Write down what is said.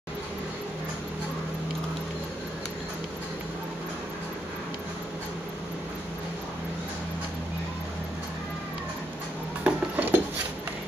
(no speech)